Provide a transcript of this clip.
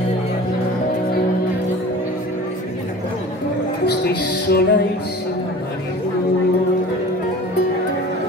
Estoy sola y sin marido.